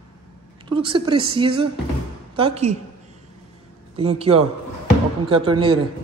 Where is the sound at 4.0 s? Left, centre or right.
Centre.